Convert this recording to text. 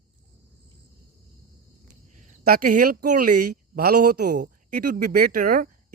তাকে হেল্প করলেই ভালো হতো। It would be better.